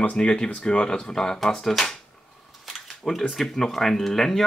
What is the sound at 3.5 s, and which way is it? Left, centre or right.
Speech, centre.